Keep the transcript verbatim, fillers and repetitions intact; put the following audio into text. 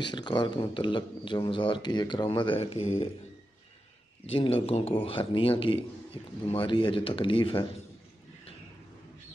सरकार के मुतल्लिक जो मज़ार की ये करामत है कि जिन लोगों को हर्निया की एक बीमारी है, जो तकलीफ़ है।